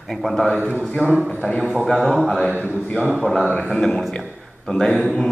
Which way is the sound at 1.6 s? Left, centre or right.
Centre.